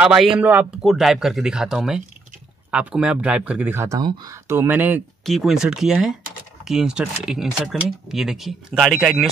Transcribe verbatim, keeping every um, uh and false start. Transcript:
अब आइए हम लोग आपको ड्राइव करके दिखाता हूँ मैं आपको मैं अब ड्राइव करके दिखाता हूँ। तो मैंने की को इंसर्ट किया है, की इंसर्ट इंसर्ट करने, ये देखिए गाड़ी का इग्निशन।